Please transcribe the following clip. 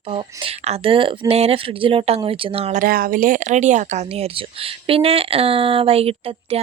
അപ്പോൾ അത് നേരെ ഫ്രിഡ്ജിലോട്ടങ്ങ് വെച്ചു, നാളെ രാവിലെ റെഡിയാക്കാമെന്ന് വിചാരിച്ചു. പിന്നെ വൈകിട്ട്.